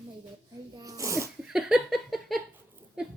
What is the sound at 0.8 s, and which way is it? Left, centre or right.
Sneeze, centre.